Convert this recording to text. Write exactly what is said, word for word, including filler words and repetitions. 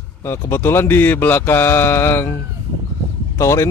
Kebetulan di belakang tower ini.